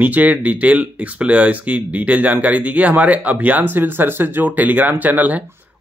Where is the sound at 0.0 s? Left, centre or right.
Centre.